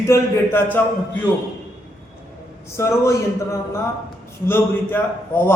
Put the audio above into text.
Digital डेटाचा उपयोग सर्व यंत्रणांना सुलभरित्या व्हावा.